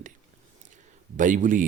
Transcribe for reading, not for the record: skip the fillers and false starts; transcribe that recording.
Bible.